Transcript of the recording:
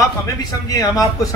आप हमें भी समझें, हम आपको।